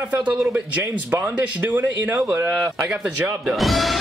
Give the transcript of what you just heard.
I felt a little bit James Bondish doing it, you know, but I got the job done.